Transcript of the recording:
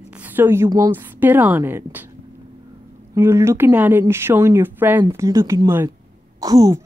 So you won't spit on it. When you're looking at it and showing your friends, look at my cool